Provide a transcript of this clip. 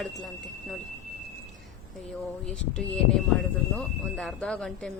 ಮಾಡಿದ್ಲಂತೆ ನೋಡಿ. ಅಯ್ಯೋ, ಎಷ್ಟು ಏನೇ ಮಾಡಿದ್ರು ಒಂದು ಅರ್ಧ ಗಂಟೆ.